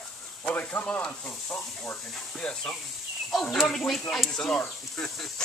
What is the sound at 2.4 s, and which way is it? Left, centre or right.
Music, centre.